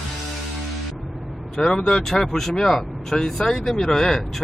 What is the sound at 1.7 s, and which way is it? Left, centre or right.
Speech, centre.